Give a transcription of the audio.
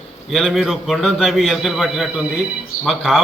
ఇలా మీరు కొండను తవ్వి ఎలకలు పట్టినట్టుంది. మాకు.